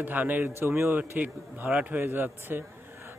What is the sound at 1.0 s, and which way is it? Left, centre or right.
A man's voice, right.